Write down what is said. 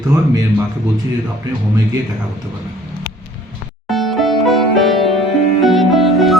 হয়। মেয়ের মাকে বলছি যে আপনি হোমে গিয়ে দেখা করতে পারবেন।